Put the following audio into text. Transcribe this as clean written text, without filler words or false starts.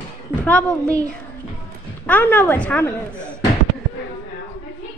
Probably, I don't know what time it is.